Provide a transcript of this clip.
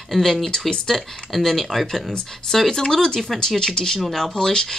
And then you twist it and then it opens. So it's a little different to your traditional nail polish.